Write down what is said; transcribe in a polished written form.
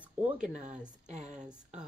Organized as